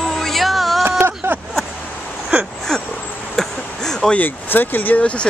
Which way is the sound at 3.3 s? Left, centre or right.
Centre.